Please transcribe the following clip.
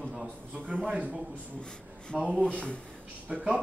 Законодавства, зокрема і з боку суду. Наголошую, що така